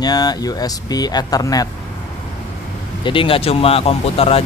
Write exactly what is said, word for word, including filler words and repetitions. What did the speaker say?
U S B Ethernet. Jadi nggak cuma komputer aja.